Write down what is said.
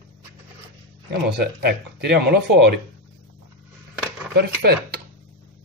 Vediamo se, ecco, tiriamolo fuori. Perfetto.